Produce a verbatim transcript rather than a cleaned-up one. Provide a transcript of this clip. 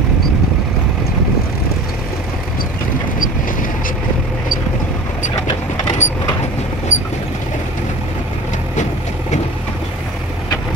(no speech)